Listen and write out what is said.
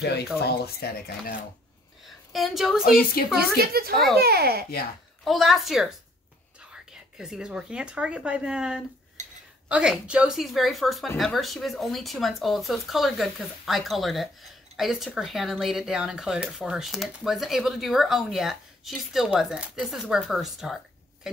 Very fall aesthetic, I know. And Josie. Oh, you skipped the Target. Oh. Yeah. Oh, last year's Target, because he was working at Target by then. Okay, Josie's very first one ever. She was only 2 months old, so it's colored good because I colored it. I just took her hand and laid it down and colored it for her. She wasn't able to do her own yet. She still wasn't. This is where hers start. Okay.